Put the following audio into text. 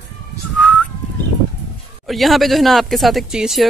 और यहाँ पे जो है ना आपके साथ एक चीज़ शेयर।